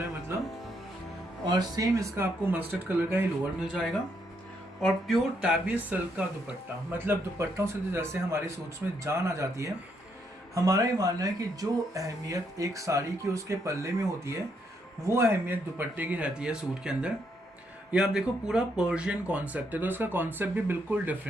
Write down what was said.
मतलब। और सेम इसका आपको मस्टर्ड कलर का ही लोअर मिल जाएगा और pure tabby silk का दुपट्टा, मतलब दुपट्टों से जैसे हमारे सूट्स में जान आ जाती है। हमारा ये मानना है कि जो अहमियत एक साड़ी की उसके पल्ले में होती है वो अहमियत दुपट्टे की रहती है सूट के अंदर। ये आप देखो पूरा पर्शियन कॉन्सेप्ट है, तो इसका कॉन्सेप्ट भी बिल्कुल डिफरेंट।